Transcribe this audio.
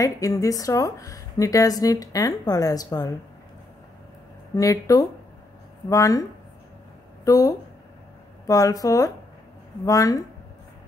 In this row, knit as knit and purl as purl. Knit 2, 1, 2, purl 4, 1.